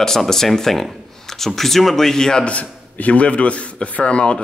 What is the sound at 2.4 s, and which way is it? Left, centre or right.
A man's voice, left.